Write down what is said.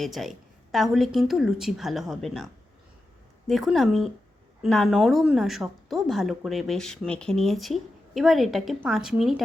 যায়, তাহলে কিন্তু লুচি ভালো হবে না। দেখুন, আমি না নরম না শক্ত ভালো করে বেশ মেখে নিয়েছি। এবার এটাকে 5 মিনিট।